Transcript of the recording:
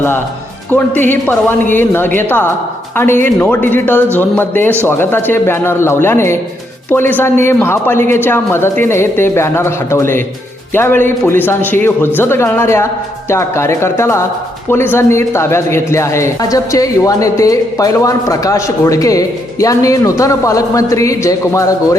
कोणतीही परवानगी न घेता आणि नो डिजिटल झोनमध्ये स्वागताचे बॅनर लावल्याने पोलिसांनी महापालिकेच्या मदतीने ते बॅनर हटवले. यावेळी पोलिसांशी हुज्जत घालणाऱ्या त्या कार्यकर्त्याला पोलिसांनी ताब्यात घेतले आहे. भाजपचे युवा नेते पैलवान प्रकाश घोडके यांनी नूतन पालकमंत्री जयकुमार गोरे.